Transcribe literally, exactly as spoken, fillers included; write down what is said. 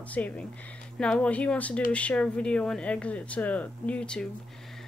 Saving. Now what he wants to do is share video and exit to YouTube.